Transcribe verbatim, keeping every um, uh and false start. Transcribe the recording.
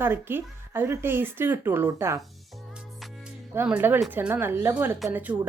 കറിക്ക് ആ ഒരു ടേസ്റ്റ് കിട്ടുള്ളൂ കേട്ടോ. അപ്പോൾ നമ്മളുടെ വെളിച്ചെണ്ണ നല്ലപോലെ തന്നെ ചൂടാ.